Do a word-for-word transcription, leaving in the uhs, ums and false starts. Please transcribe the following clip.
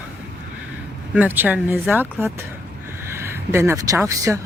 Навчальний заклад, де навчався.